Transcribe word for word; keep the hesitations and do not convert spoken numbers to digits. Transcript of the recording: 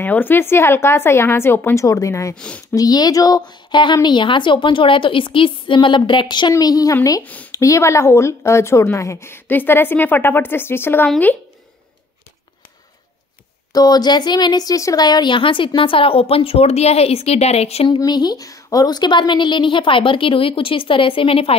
है और फिर से हल्का सा यहाँ से ओपन छोड़ देना है। ये जो है हमने यहाँ से ओपन छोड़ा है तो इसकी मतलब डायरेक्शन में ही हमने ये वाला होल छोड़ना है। तो इस तरह से मैं फटाफट से स्टिच लगाऊंगी। तो जैसे ही मैंने स्टिच लगाया और यहाँ से इतना सारा ओपन छोड़ दिया है इसकी डायरेक्शन में ही, और उसके बाद मैंने लेनी है फाइबर की रुई। कुछ इस तरह से मैंने फाइबर।